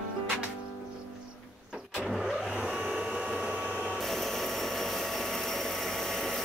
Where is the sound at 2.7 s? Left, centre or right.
Centre.